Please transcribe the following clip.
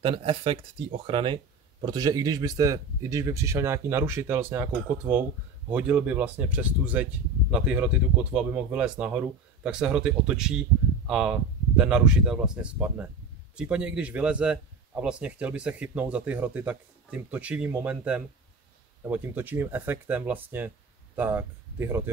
Ten efekt té ochrany, protože i když by přišel nějaký narušitel s nějakou kotvou, hodil by vlastně přes tu zeď na ty hroty tu kotvu, aby mohl vylézt nahoru, tak se hroty otočí a ten narušitel vlastně spadne. Případně i když vyleze a vlastně chtěl by se chytnout za ty hroty, tak tím točivým momentem nebo tím točivým efektem vlastně, tak ty hroty.